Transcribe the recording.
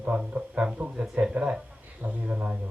ตอน 3 ทุ่มเสร็จๆ ก็ได้ เรามีเวลาอยู่